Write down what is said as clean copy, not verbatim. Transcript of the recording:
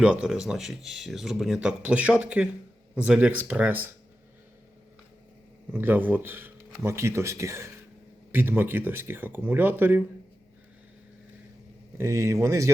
Акумулятори, значить, зроблені так площадки з AliExpress для от макітовських, підмакітовських акумуляторів. І вони.